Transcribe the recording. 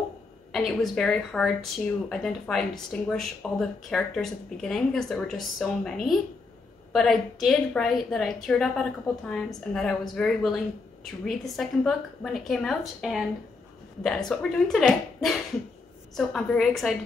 And it was very hard to identify and distinguish all the characters at the beginning because there were just so many. But I did write that I teared up at a couple times and that I was very willing to read the second book when it came out, and that is what we're doing today. So I'm very excited.